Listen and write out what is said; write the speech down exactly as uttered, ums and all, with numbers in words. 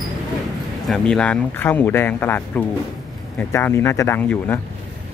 มีร้านข้าวหมูแดงตลาดพลูเนี่ยเจ้านี้น่าจะดังอยู่นะ